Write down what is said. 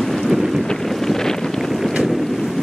(no speech)